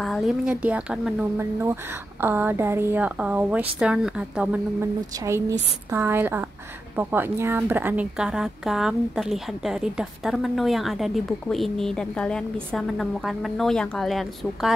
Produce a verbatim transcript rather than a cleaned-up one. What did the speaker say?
Kali menyediakan menu-menu uh, dari uh, Western atau menu-menu Chinese style, uh, pokoknya beraneka ragam terlihat dari daftar menu yang ada di buku ini, dan kalian bisa menemukan menu yang kalian suka.